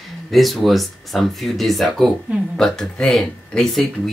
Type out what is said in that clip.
This was some few days ago, but then they said we